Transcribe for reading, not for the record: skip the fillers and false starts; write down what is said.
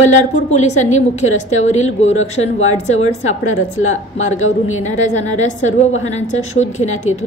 बल्लारपूर पोलिसांनी मुख्य रस्त्यावरील गोरक्षण वाडजवळ सापळा रचला. मार्गावरून येणाऱ्या जाणाऱ्या सर्व वाहनांचा शोध घेण्यात येत.